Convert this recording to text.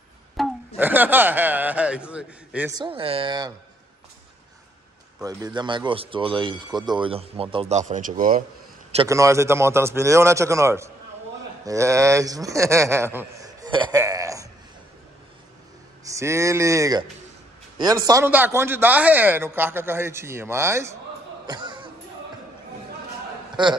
É, isso mesmo. Proibido é mais gostoso aí, ficou doido. Montar os da frente agora. Chuck Norris aí tá montando os pneus, né, Chuck Norris? É, isso mesmo. É. Se liga. Ele só não dá conta de dar ré no carro com a carretinha, mas...